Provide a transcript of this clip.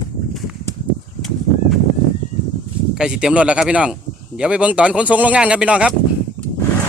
ใกล้สิเต็มรถแล้วครับพี่น้อง เดี๋ยวไปเบิ่งตอนขนส่งโรงงานครับพี่น้องครับ